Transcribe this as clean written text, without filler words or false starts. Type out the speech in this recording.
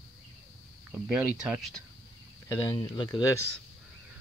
Barely touched. And then look at this.